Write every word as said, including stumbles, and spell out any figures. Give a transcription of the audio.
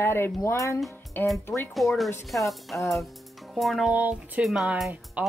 Added one and three quarters cup of corn oil to my